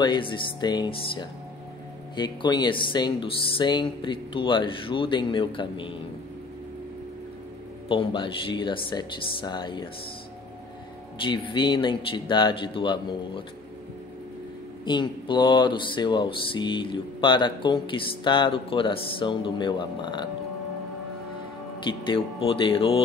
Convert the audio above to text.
Existência, reconhecendo sempre tua ajuda em meu caminho. Pombagira Sete Saias, divina entidade do amor, imploro seu auxílio para conquistar o coração do meu amado. Que teu poderoso